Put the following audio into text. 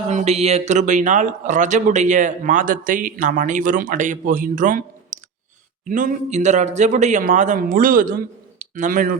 அல்லாஹ்வினுடைய கிருபையினால் ரஜபுடைய மாதத்தை நாம் அனைவரும் அடையப் போகின்றோம். இன்னும் இந்த ரஜபுடைய மாதம் முழுவதும் நம்மினுடைய.